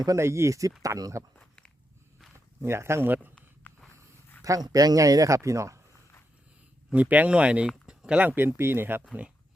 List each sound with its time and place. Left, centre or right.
0.2 s speech: right
1.4 s walk: centre
2.6 s speech: right
3.6 s walk: left
4.4 s speech: right
6.9 s speech: centre